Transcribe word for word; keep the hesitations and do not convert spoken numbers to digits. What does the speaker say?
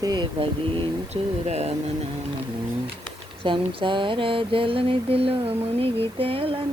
భజించు రామనామము. సంసార జలనిధిలో మునిగి తేల.